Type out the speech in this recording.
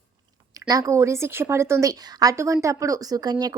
నాకు ఉరి శిక్ష పడుతుంది. అటువంటప్పుడు సుకన్యకు.